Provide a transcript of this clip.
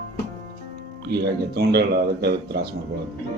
ಈಗ ಎತ್ಕೊಂಡಲ್ಲ, ಅದಕ್ಕೆ ತ್ರಾಸ ಮಾಡ್ಕೊಳತ್ತೈತಿ.